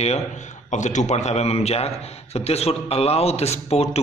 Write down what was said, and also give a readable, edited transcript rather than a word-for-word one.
Here of the 2.5 mm jack. So this would allow this port to